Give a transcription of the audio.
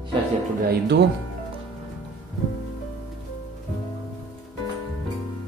Сейчас я туда иду.